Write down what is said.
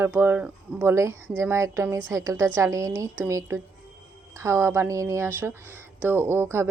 তারপর বলে যে মা একটু আমি সাইকেলটা চালিয়ে নিই, তুমি একটু খাওয়া বানিয়ে নিয়ে আসো। তো ও খাবে।